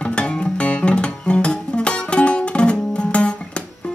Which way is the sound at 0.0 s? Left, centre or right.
Centre.